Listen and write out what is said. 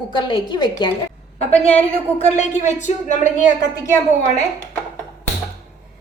കുക്കറിലേക്ക് വെക്കാം. അപ്പം ഞാനിത് കുക്കറിലേക്ക് വെച്ചു. നമ്മളിനി കത്തിക്കാൻ പോവാണേ.